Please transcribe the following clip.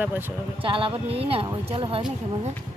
পয়সা পাবে। চাল আবার নিই না, ওই চাল হয় নাকি আমাদের?